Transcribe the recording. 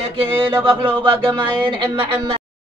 كيلو بخلوبة قماين عم عم.